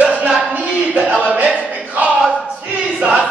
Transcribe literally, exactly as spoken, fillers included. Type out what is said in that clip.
Does not need the elements because Jesus